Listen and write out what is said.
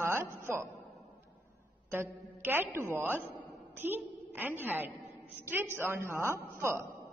Her fur. The cat was thin and had stripes on her fur.